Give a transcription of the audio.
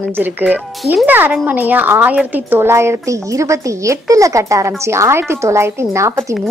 அமைஞ்சிருக்கு. இந்த அரண்மனையை 1928 கட்ட ஆரம்பிச்சு 1943.